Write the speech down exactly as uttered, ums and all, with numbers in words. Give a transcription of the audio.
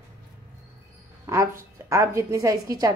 आप आप जितनी साइज़ की चाहते।